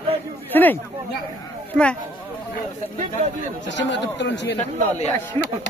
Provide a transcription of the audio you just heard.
Sini. Sma.